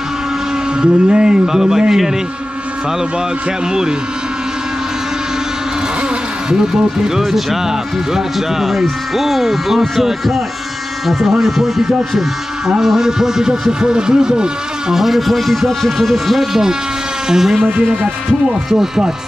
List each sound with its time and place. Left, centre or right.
0.7 s speech: right
7.2 s speech: centre
15.0 s speech: centre